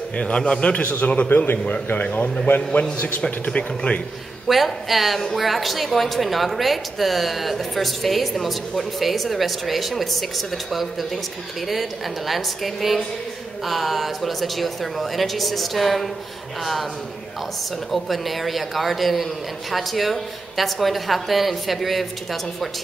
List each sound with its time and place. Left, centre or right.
0.2 s a man's voice: left
1.3 s speech: left
3.3 s speech: left
4.5 s a woman's voice: centre
17.9 s a woman's voice: centre